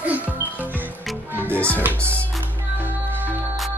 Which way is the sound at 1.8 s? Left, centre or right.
Right.